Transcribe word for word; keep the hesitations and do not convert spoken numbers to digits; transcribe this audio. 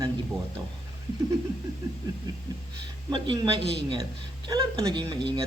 Nang iboto. Maging maingat. Kailan pa naging maingat?